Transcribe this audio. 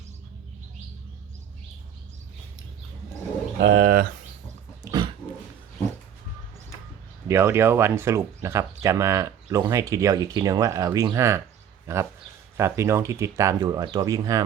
เดี๋ยววันสรุปนะครับ จะมาลงให้ทีเดียวอีกทีหนึ่งว่าวิ่ง 5 นะครับสำหรับพี่น้องที่ติดตามอยู่ตัววิ่ง 5